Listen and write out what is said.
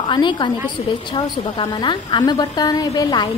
ଅନେକ ଅନେକ ଶୁଭେଚ୍ଛା ଓ ଶୁଭକାମନା। ଆମେ ବର୍ତ୍ତମାନ ଏବେ ଲାଇନ୍।